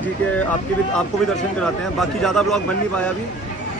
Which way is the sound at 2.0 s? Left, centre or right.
Centre.